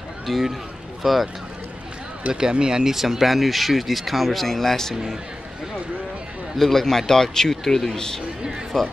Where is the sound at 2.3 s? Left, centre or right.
Centre.